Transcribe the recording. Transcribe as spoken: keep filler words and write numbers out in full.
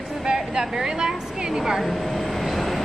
That very last candy bar.